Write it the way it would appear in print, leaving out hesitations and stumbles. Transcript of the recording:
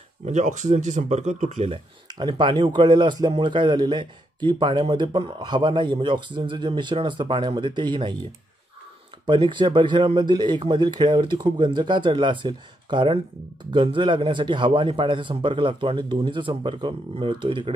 म्हणजे ऑक्सिजनची संपर्क तुटलेला आहे. आणि पाणी उकळलेलं असल्यामुळे काय झालेलं आहे की पाण्यामध्ये पण हवा नाही आहे, म्हणजे ऑक्सिजनचं जे मिश्रण असतं पाण्यामध्ये तेही नाही आहे. परीक्षणामधील एकमधील खिळ्यावरती खूप गंज का चढला असेल? कारण गंज लागण्यासाठी हवा आणि पाण्याचा संपर्क लागतो आणि दोन्हीचा संपर्क मिळतोय तिकडे.